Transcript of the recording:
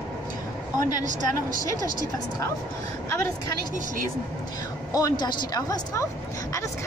Und dann ist da noch ein Schild, da steht was drauf, aber das kann ich nicht lesen. Und da steht auch was drauf, aber das kann